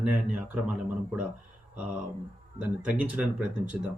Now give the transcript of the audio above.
అన్యాయాన్ని, అక్రమాన్ని మనం కూడా దాన్ని తగ్గించడానికి ప్రయత్నం చేద్దాం.